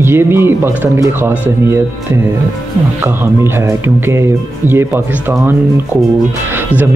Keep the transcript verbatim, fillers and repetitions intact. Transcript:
ये भी पाकिस्तान के लिए ख़ास अहमियत का हामिल है, क्योंकि ये पाकिस्तान को ज़मीन।